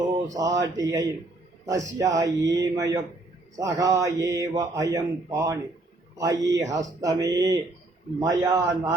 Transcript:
సాటి అయిన తస్య ఈమె యొక్క సహా ఏవ అయం పాణి, ఆ ఈ హస్తమే మయా.